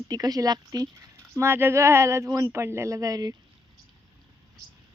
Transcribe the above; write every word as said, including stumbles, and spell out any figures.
ती कशी लागती. माझ्या गळ्यालाच वन पडलेला डायरेक्ट.